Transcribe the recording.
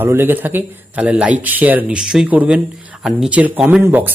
ভালো লেগে থাকে তাহলে লাইক শেয়ার নিশ্চয়ই করবেন, আর নিচের কমেন্ট বক্সে।